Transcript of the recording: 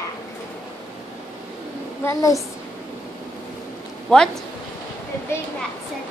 Let us. What? The Big Mac said.